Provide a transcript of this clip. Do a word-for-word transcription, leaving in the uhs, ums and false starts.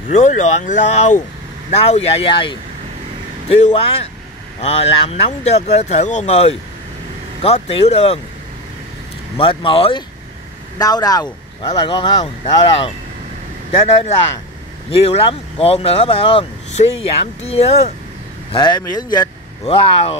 Rối loạn lo âu, đau dạ dày, tiêu hóa, à, làm nóng cho cơ thể con người, có tiểu đường, mệt mỏi, đau đầu, phải bà con không? Đau đầu. Cho nên là nhiều lắm. Còn nữa bà con, suy giảm trí nhớ, hệ miễn dịch. Wow.